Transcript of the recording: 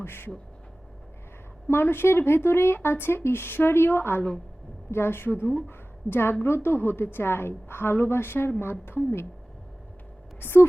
রহস্য। মানুষের ভেতরেই আছে ঈশ্বরীয় আলো, যা শুধু জাগ্রত হতে চায় ভালোবাসার মাধ্যমে।